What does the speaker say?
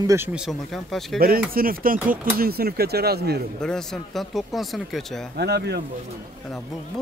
15 ming so'm ekan pachkaga. 1-sinfdan 9-sinfgacha razmeri bor. 1-sinfdan 9-sinfgacha. Mana bu ham bor mana. Mana bu.